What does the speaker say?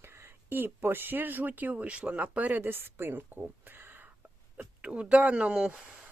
І по 6 жгутів вийшло наперед і спинку. У даному